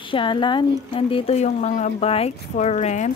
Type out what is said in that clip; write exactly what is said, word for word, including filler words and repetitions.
Pasyalan. Nandito yung mga bike for rent.